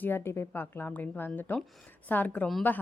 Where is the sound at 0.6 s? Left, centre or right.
Left.